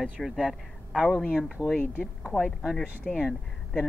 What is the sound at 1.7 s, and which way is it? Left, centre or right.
Speech, left.